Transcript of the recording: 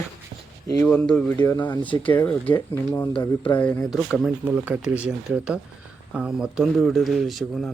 ಈ ಒಂದು ವಿಡಿಯೋನ ಅನಿಸಿಕೆ ಬಗ್ಗೆ ನಿಮ್ಮ ಒಂದು ಅಭಿಪ್ರಾಯ ಏನಿದ್ರು ಕಮೆಂಟ್ ಮೂಲಕ ತಿಳಿಸಿ ಅಂತ ಹೇಳ್ತಾ, ಮತ್ತೊಂದು ವಿಡಿಯೋದಲ್ಲಿ ಸಿಗೋಣ.